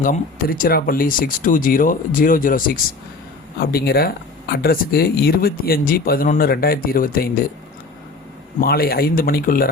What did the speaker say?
Tiruchirappalli 620006 அப்படிங்கிற அட்ரஸுக்கு 25/11/2025 மாலை 5 மணிக்குள்ளே.